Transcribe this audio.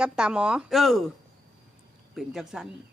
กับตาหมอ เออ เป็นจังซั่น